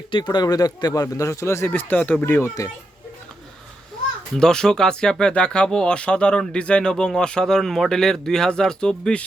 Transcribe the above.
Product দেখতে পারবেন। দর্শক, চলে আসছি বিস্তারিত ভিডিওতে। দর্শক, আজকে আপনাদের দেখাবো অসাধারণ ডিজাইন এবং অসাধারণ মডেলের 2024।